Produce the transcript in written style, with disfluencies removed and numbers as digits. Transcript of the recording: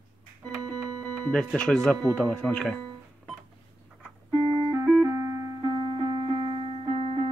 Десь ти щось запуталася, ну чекай.